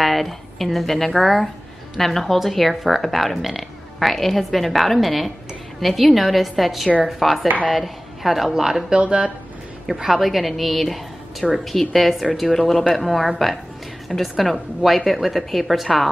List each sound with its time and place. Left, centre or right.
0.0 s a woman's voice: centre
8.9 s speech: right
10.0 s a woman's voice: centre